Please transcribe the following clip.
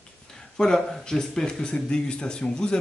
Voilà, j'espère que cette dégustation vous a